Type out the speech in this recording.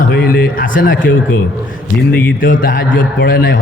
হইলে আছে না কেউ কেউ জিন্দিগিতেও তাহাজ্জুদ পড়ে নাই।